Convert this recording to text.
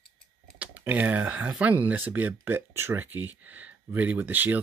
Yeah, I'm finding this to be a bit tricky, really, with the shield.